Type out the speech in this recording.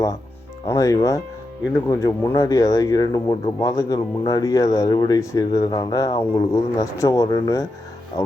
ஆனால் இவன் இன்னும் கொஞ்சம் முன்னாடி, அதாவது 2-3 மாதங்கள் முன்னாடியே அதை அறுவடை செய்கிறதுனால அவங்களுக்கு வந்து நஷ்டம் வரும்னு.